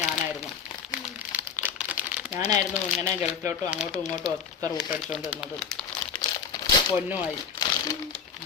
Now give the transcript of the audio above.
ഞാനായിരുന്നു ഇങ്ങനെ ഗൾഫിലോട്ടും അങ്ങോട്ടും ഇങ്ങോട്ടും ഒക്കെ റൂട്ടടിച്ചുകൊണ്ട് നിന്നത്. പൊന്നുമായി.